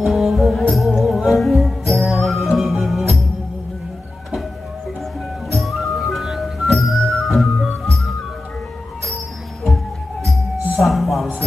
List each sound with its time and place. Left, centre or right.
0.0 s music: centre
5.5 s music: centre
10.8 s music: centre